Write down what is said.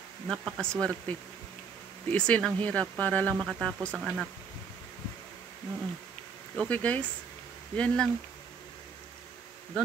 Napakaswerte. Tiisin ang hirap para lang makatapos ang anak. Okay guys, yan lang. Don't